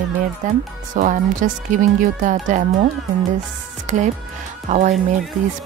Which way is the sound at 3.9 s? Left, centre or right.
Right.